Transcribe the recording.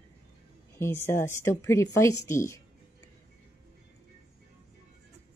He's still pretty feisty.